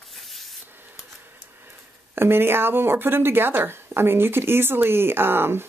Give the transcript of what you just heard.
A mini album, or put them together. I mean, you could easily